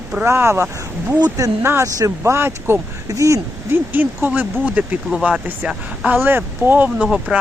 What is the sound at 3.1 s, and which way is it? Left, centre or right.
Speech, right.